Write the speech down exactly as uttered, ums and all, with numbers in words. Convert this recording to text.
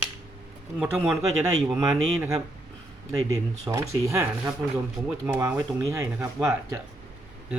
ทั้งหมดทั้งมวลก็จะได้อยู่ประมาณนี้นะครับ ได้เด่น สอง สี่ ห้า นะครับท่านผู้ชมผมก็จะมาวางไว้ตรงนี้ให้นะครับ ว่าจะ